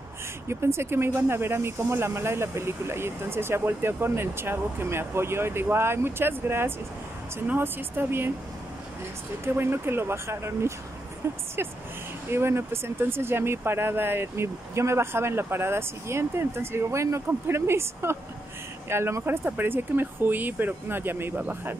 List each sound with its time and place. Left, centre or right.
0.5 s speech: right
9.4 s speech: right
17.3 s speech: right
19.2 s speech: right